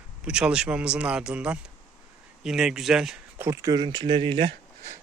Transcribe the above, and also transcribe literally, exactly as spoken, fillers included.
Bu çalışmamızın ardından yine güzel kurt görüntüleriyle.